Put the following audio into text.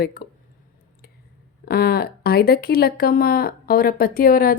ಆಯ್ದಕ್ಕಿ ಲಕ್ಕಮ್ಮ ಅವರ ಪತಿಯವರಾದ.